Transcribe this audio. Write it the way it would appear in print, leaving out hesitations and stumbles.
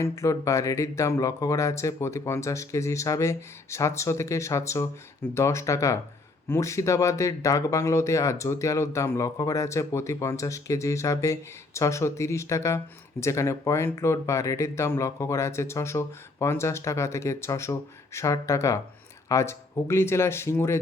Load বা রেডির দাম লক্ষ্য করা আছে প্রতি 50 কেজি হিসাবে 700 থেকে 710 টাকা। মুর্শিদাবাদের ডাকবাংলোতে আজ জ্যোতি আলুর দাম লক্ষ্য করা যাচ্ছে প্রতি 50 কেজি হিসাবে 630 টাকা, যেখানে পয়েন্ট লোড বা রেডির দাম লক্ষ্য করা যাচ্ছে 650 টাকা থেকে 660 টাকা। আজ হুগলি জেলার সিঙ্গুরে।